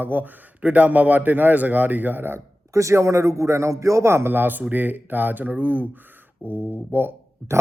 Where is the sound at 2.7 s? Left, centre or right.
Right.